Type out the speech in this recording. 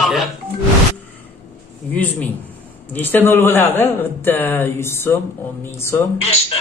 100 000. Nechta nol bo'ladi? Bitta 100 so'm, 10 000 so'm.